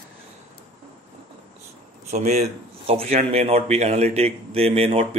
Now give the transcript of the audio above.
So coefficient may not be analytic, they may not be